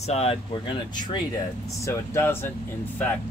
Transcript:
Side, we're going to treat it so it doesn't infect.